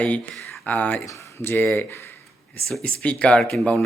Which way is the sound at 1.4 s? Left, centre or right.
Left.